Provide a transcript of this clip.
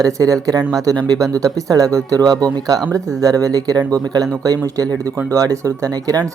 Serial Kiran ಮಾತು ನಂಬಿ ಬಂದು ತಪ್ಪಿತಸ್ಥಳಾಗುತ್ತಿರುವ ಭೂಮಿಕಾ. ಅಮೃತದ ಧಾರಾವಾಹಿಯಲ್ಲಿ ಕಿರಣ್ ಭೂಮಿಕಾಳನ್ನು ಕೈ ಮುಷ್ಟಿಯಲ್ಲಿ ಹಿಡಿದುಕೊಂಡು ಆಡಿಸಿರುತ್ತಾನೆ. ಕಿರಣ್.